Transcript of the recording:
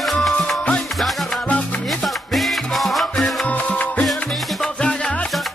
Ay, se agarra la pita, mico pelú. Y el miquito se agacha.